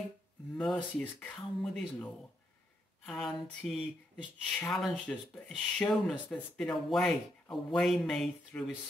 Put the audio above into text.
Mercy has come with his law, and he has challenged us, but has shown us there's been a way made through his